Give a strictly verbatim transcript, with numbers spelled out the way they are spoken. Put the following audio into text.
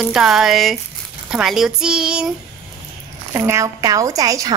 玩具同埋尿氈，仲有狗仔床。